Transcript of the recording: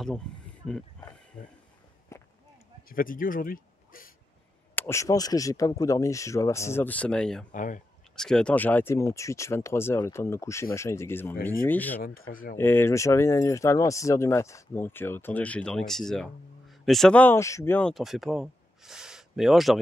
Pardon. Tu es fatigué aujourd'hui? Je pense que j'ai pas beaucoup dormi, je dois avoir 6 heures de sommeil. Ah ouais. Parce que, attends, j'ai arrêté mon Twitch 23h, le temps de me coucher, machin, il était quasiment minuit. Ouais, je suis couché à 23h. Et je me suis réveillé naturellement à 6h du mat. Donc, autant dire que j'ai dormi que 6 heures. Mais ça va, hein, je suis bien, t'en fais pas. Mais oh, je dormi.